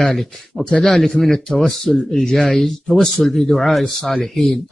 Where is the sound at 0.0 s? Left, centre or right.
Centre.